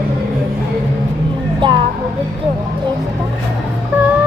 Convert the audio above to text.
Da, hold it.